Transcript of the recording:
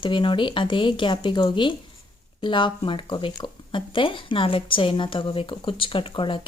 ನೋಡಿ, ಅದೇ ಗ್ಯಾಪಿಗೆ ಹೋಗಿ ಲಾಕ್ ಮಾಡ್ಕೋಬೇಕು. ಮತ್ತು 4 ಚೈನ್ನ ತಗೋಬೇಕು ಕುಚ್ಚು ಕಟ್ಕೊಳ್ಳೋಕ್ಕೆ.